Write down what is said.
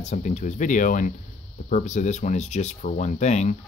Something to his video, and the purpose of this one is just for one thing.